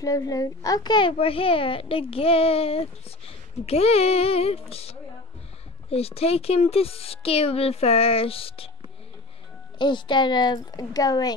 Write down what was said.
Load, load. Okay, we're here at the gifts. Gifts. Let's take him to school first. Instead of going.